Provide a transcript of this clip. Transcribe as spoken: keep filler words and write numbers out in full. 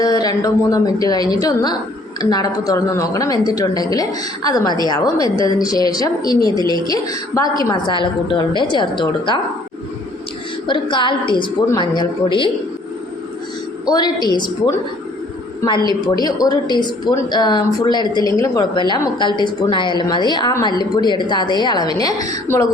രണ്ടോ മൂന്നോ മിനിറ്റ് കഴിഞ്ഞിട്ട് ഒന്ന് അടപ്പ് തുറന്ന് നോക്കണം. വെന്തിട്ടുണ്ടെങ്കിൽ അത് മതിയാവും. വെന്തതിന് ശേഷം ഇനി ഇതിലേക്ക് ബാക്കി മസാല കൂട്ടുകളുടെ ചേർത്ത് കൊടുക്കാം. ഒരു കാൽ ടീസ്പൂൺ മഞ്ഞൾപ്പൊടി, ഒരു ടീസ്പൂൺ മല്ലിപ്പൊടി, ഒരു ടീസ്പൂൺ ഫുൾ എടുത്തില്ലെങ്കിലും കുഴപ്പമില്ല, മുക്കാൽ ടീസ്പൂൺ ആയാലും മതി. ആ മല്ലിപ്പൊടി എടുത്ത അതേ അളവിന് മുളക്.